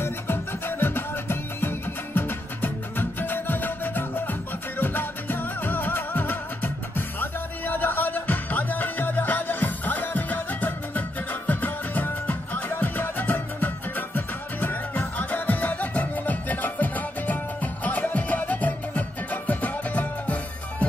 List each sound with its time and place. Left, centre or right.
0.0 s music: left